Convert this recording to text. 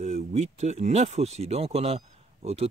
8, 9 aussi. Donc on a au total